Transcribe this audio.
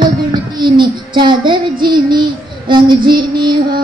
गुण तीनी, चादर जीनी रंग जीनी।